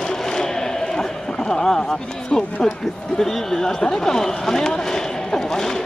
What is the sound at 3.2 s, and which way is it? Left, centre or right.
Speech, centre.